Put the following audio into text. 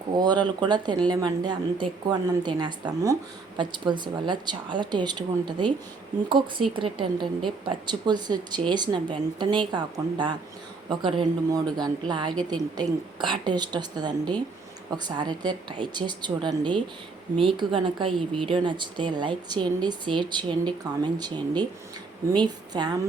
కూరలు కూడా తినలేమండి, అంత ఎక్కువ అన్నం తినేస్తాము. పచ్చి పులుసు వల్ల చాలా టేస్ట్గా ఉంటుంది. ఇంకొక సీక్రెట్ ఏంటంటే పచ్చి పులుసు చేసిన వెంటనే కాకుండా ఒక 2-3 గంటలు ఆగి తింటే ఇంకా టేస్ట్ వస్తుందండి. ఒకసారి అయితే ట్రై చేసి చూడండి. మీకు కనుక ఈ వీడియో నచ్చితే లైక్ చేయండి, షేర్ చేయండి, కామెంట్ చేయండి. మీ ఫ్యామిలీ.